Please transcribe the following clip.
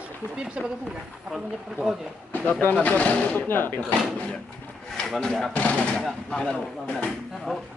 Bisa bagian sini kan? Apa menyiapkan oh ya? Siapkan tutupnya. Pintu tutupnya. Gimana ya? Ya, kanan.